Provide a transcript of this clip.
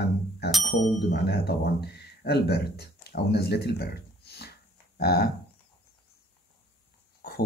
A cold معناها طبعا البرد أو نزلة البرد. A.